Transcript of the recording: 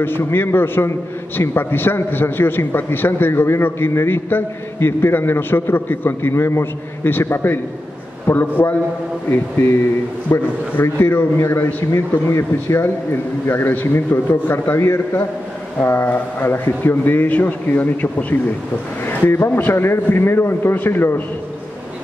De sus miembros son simpatizantes, han sido simpatizantes del gobierno kirchnerista y esperan de nosotros que continuemos ese papel. Por lo cual, bueno, reitero mi agradecimiento muy especial, el agradecimiento de todo Carta Abierta a la gestión de ellos que han hecho posible esto. Vamos a leer primero entonces los...